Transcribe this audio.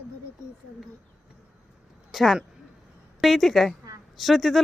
छान. येते काय श्रुती तुला?